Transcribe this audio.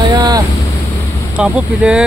Ya, Kangpokpi le.